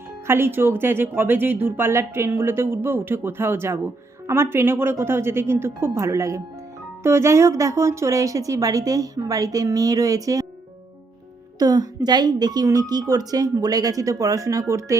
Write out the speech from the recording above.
খালি চোখ যায় যে কবে যে ওই দূরপাল্লার ট্রেনগুলোতে উঠবো, উঠে কোথাও যাব। আমার ট্রেনে করে কোথাও যেতে কিন্তু খুব ভালো লাগে। তো যাই হোক, দেখো চলে এসেছি বাড়িতে। বাড়িতে মেয়ে রয়েছে, তো যাই দেখি উনি কি করছে। বলে গেছি তো পড়াশোনা করতে।